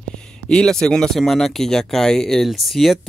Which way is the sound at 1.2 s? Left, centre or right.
Centre.